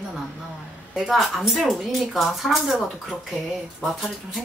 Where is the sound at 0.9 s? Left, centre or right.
Centre.